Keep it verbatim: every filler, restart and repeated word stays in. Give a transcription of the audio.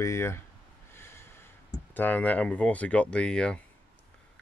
The uh, down there, and we've also got the uh,